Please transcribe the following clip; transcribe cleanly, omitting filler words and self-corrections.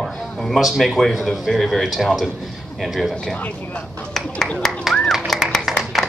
We must make way for the very, very talented Andrea VanCamp.